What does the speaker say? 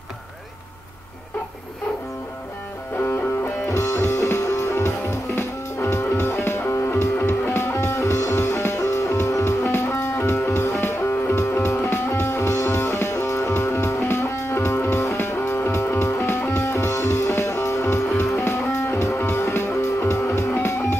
All right, ready?